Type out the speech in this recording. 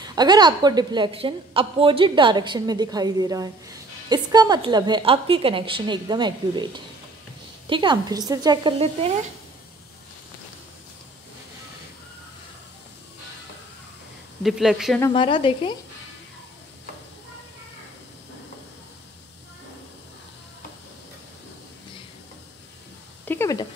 अगर आपको deflection opposite direction में दिखाई दे रहा है, इसका मतलब है आपकी कनेक्शन एकदम एक्यूरेट है। ठीक है, हम फिर से चेक कर लेते हैं। डिफ्लेक्शन हमारा देखें, ठीक है बेटा।